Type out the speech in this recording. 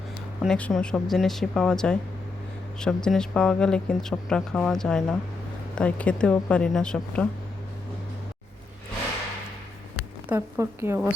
অনেক সময় সব জিনিসই পাওয়া যায়, সব জিনিস পাওয়া গেলে কিন্তু সবটা খাওয়া যায় না, তাই খেতেও পারি না সবটা। তারপর কী অবস্থা।